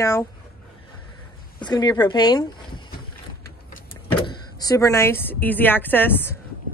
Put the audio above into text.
Now, it's gonna be your propane. Super nice, easy access.